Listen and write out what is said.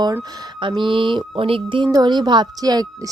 আমি অনেক দিন ধরেই ভাবছি।